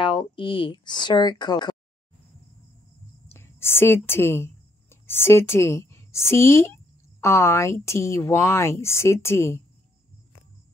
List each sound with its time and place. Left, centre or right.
0.0 s speech: centre
3.3 s speech: centre